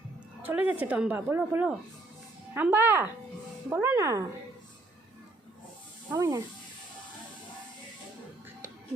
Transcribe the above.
চলে যাচ্ছে তো আম্বা, বলো বলো আম্বা, বলো না, আমি না।